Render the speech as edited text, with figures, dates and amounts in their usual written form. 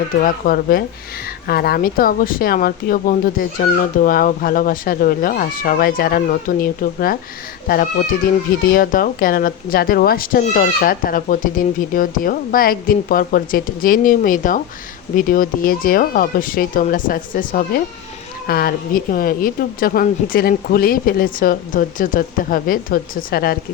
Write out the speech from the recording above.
দোয়া করবে। আর আমি তো অবশ্যই আমার প্রিয় বন্ধুদের জন্য দোয়া ও ভালোবাসা রইল। আর সবাই যারা নতুন ইউটিউবরা তারা প্রতিদিন ভিডিও দাও, কেননা যাদের ওয়াচ টাইম দরকার তারা প্রতিদিন ভিডিও দিও, বা একদিন পর পর যে নিয়মেই দাও ভিডিও দিয়ে যেও, অবশ্যই তোমরা সাকসেস হবে। আর ইউটিউব যখন চ্যানেল খুলেই ফেলেছো, ধৈর্য ধরতে হবে, ধৈর্য ছাড়া আর কি।